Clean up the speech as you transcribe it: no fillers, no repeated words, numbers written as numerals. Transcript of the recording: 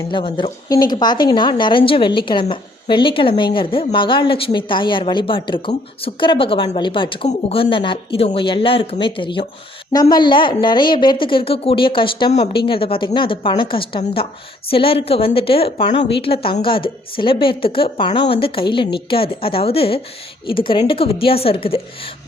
வந்துடும். இன்றைக்கி பார்த்தீங்கன்னா நிறைஞ்ச வெள்ளிக்கிழமை. வெள்ளிக்கிழமைங்கிறது மகாலட்சுமி தாயார் வழிபாட்டிற்கும் சுக்கிர பகவான் வழிபாட்டிற்கும் உகந்த நாள். இது உங்கள் எல்லாருக்குமே தெரியும். நம்மள நிறைய பேர்த்துக்கு இருக்கக்கூடிய கஷ்டம் அப்படிங்கிறத பார்த்திங்கன்னா அது பண கஷ்டம்தான். சிலருக்கு வந்துட்டு பணம் வீட்டில் தங்காது, சில பேர்த்துக்கு பணம் வந்து கையில் நிற்காது. அதாவது இதுக்கு ரெண்டுக்கும் வித்தியாசம் இருக்குது.